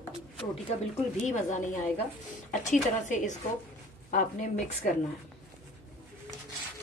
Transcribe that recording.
रोटी का बिल्कुल भी मज़ा नहीं आएगा। अच्छी तरह से इसको आपने मिक्स करना है।